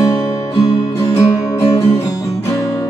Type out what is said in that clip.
(no speech)